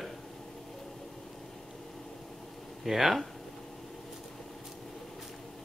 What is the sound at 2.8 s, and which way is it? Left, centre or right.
Speech, centre.